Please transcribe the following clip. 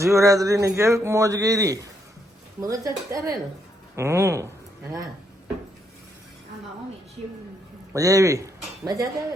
શિવરાત્રીની કેવી મોજ કરી? મોજ જ કરે ને. હા. મજા આવી? મજા જ આવે.